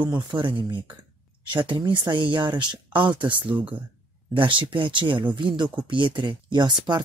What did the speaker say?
Drumul fără nimic. Și a trimis la ei iarăși altă slugă, dar și pe aceea, lovind-o cu pietre, i-au spart.